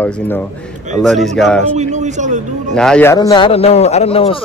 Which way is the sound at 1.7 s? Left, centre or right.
Right.